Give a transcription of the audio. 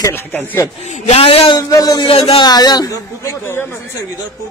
Que la canción. Ya, no le digas nada, ya. Es un servidor público.